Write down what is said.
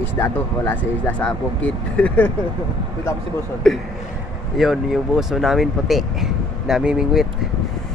Isda to, wala sa isda sa bukid. Kita mo si Boson. Yun, yung buso namin puti. Namimingwit.